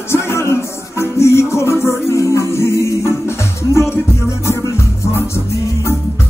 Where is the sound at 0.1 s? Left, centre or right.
Left.